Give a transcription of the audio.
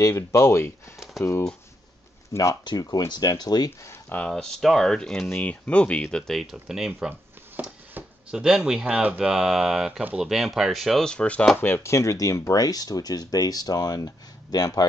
David Bowie, who, not too coincidentally, starred in the movie that they took the name from. So then we have a couple of vampire shows. First off, we have Kindred the Embraced, which is based on Vampire.